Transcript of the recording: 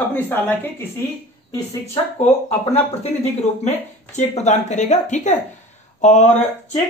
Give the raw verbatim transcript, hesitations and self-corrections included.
अपनी शाला के किसी भी शिक्षक को अपना प्रतिनिधि के रूप में चेक प्रदान करेगा, ठीक है। और चेक।